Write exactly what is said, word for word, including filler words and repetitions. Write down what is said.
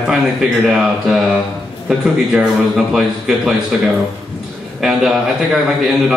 Finally figured out uh, the cookie jar was a place, good place to go. And uh, I think I'd like to end it.